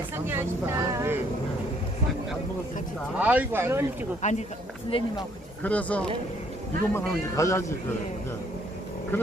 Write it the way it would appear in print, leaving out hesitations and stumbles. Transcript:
감사합니다. 예. 잘 먹었습니다. 아이고, 아이고. 아니, 선생님하고. 그래서 이것만 하고 이제 가야지. 그래. 예.